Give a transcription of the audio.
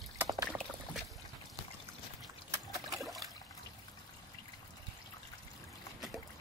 (no speech)